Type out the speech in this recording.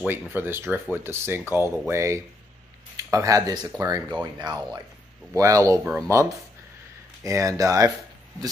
Waiting for this driftwood to sink all the way. I've had this aquarium going now like well over a month, and I've